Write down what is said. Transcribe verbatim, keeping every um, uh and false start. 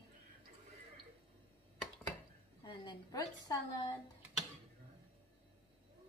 And then fruit salad.